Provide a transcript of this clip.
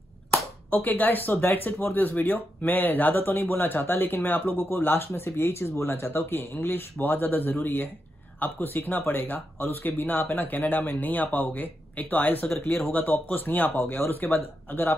Okay guys, so that's it for this video. मैं ज़्यादा तो नहीं बोलना चाहता, लेकिन मैं आप लोगों को लास्ट में सिर्फ यही चीज़ बोलना चाहता हूँ कि इंग्लिश बहुत ज़्यादा ज़रूरी है, आपको सीखना पड़ेगा और उसके बिना आप है ना कनाडा में नहीं आ पाओगे। एक तो आइल्स अगर क्लियर होगा तो ऑफकोर्स नहीं आ पाओगे, और उसके बाद अगर आप